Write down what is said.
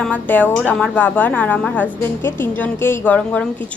আমার দেওর, আমার বাবান আর আমার হাজবেন্ডকে তিনজনকে এই গরম গরম কিছু।